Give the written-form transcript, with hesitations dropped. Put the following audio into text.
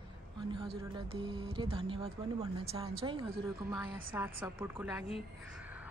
अनि हजुरहरूलाई धेरै धन्यवाद पनि भन्न चाहन्छु है, हजुरहरूको माया साथ सपोर्टको लागि।